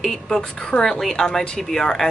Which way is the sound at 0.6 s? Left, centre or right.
Centre.